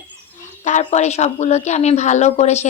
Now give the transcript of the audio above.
তারপরে সবগুলোকে আমি ভালো করে।